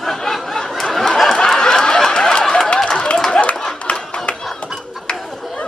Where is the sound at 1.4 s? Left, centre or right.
Left.